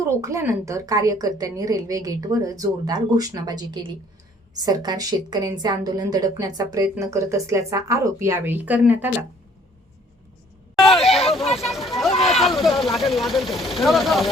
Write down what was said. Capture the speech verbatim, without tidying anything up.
रोखल्यानंतर कार्यकर्त्यांनी रेल्वे गेटवरच जोरदार घोषणाबाजी केली. सरकार शेतकऱ्यांचे आंदोलन दडपण्याचा प्रयत्न करत असल्याचा आरोप यावेळी करण्यात आला.